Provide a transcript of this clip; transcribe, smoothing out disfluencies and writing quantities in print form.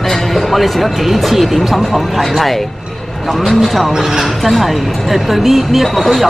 我哋食咗幾次點心放題啦，咁就真係對呢一個都有。